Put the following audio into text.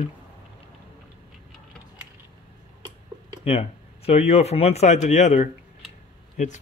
Yeah, so you go from one side to the other, it's